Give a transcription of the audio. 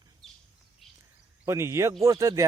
पण एक गोष्ट ध्यान.